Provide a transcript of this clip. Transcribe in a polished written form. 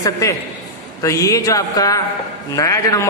सकते हैं। तो ये जो आपका नया जो नंबर।